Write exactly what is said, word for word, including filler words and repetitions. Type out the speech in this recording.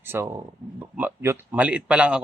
So, ma- yut- maliit pa lang ako.